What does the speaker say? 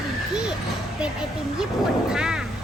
ที่เป็นไอติมญี่ปุ่นค่ะ